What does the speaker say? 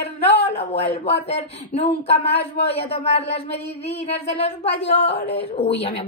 No lo vuelvo a hacer, nunca más voy a tomar las medicinas de los mayores. Uy, a mi